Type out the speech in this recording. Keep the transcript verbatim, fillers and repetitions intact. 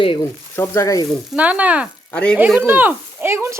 এগুন সব জায়গায় এগুন। না না। আরে এগুন, এগুন। এগুন। এগুন।